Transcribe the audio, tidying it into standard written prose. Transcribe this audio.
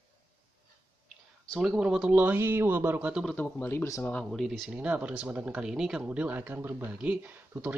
Assalamualaikum warahmatullahi wabarakatuh. Bertemu kembali bersama Kang Udil di sini. Nah, pada kesempatan kali ini Kang Udil akan berbagi tutorial.